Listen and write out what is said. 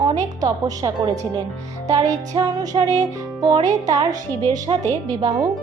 অনেক তপস্যা করেছিলেন। তার ইচ্ছা অনুসারে পরে তার শিবের সাথে বিবাহ।